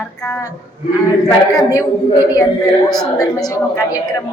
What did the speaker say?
દ્વારકા દેવભૂમિની અંદર બહુ સુંદર મજાનો કાર્યક્રમ.